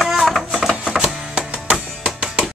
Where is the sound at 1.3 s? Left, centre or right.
Centre.